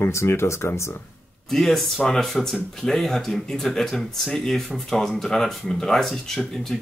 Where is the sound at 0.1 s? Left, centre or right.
Left.